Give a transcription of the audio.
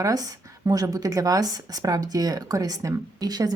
Зараз може бути для вас справді корисним. І ще,